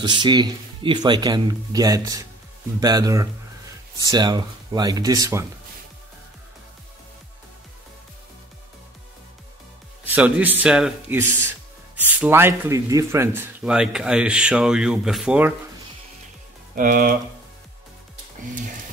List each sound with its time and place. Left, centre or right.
0.0 s speech: centre
10.0 s speech: centre
16.7 s speech: right